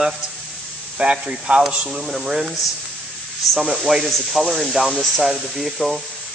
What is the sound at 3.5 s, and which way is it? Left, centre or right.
Speech, centre.